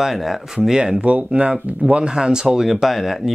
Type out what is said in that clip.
Bayonet from the end. Well, now one hand's holding a bayonet and